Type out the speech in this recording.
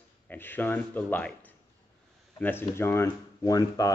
and shun the light. And that's in John 1:5.